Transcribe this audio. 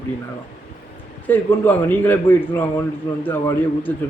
அப்படின்னாலும் சரி கொண்டு வாங்க, நீங்களே போய் எடுத்துன்னு வாங்கன்னு எடுத்துன்னு வந்து அவளையே ஊற்ற.